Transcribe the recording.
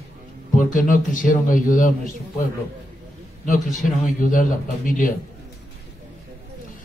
Porque no quisieron ayudar a nuestro pueblo, no quisieron ayudar a la familia.